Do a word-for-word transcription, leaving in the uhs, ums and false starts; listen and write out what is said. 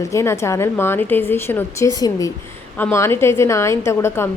నా channel monetization వచ్చేసింది. ఆ మానిటైజేషన్ ఆయంత కూడా.